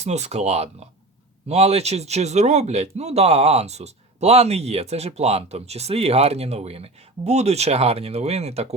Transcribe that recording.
Складно. Ну, але чи зроблять? Ну да, Ансус. Плани є, це ж і план, в тому числі і гарні новини. Будуть ще гарні новини такого.